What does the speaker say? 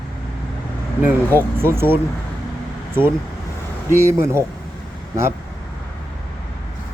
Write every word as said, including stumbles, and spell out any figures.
หนึ่งหกศูนย์ศูนย์ ศูนย์ D หมื่นหก นะครับ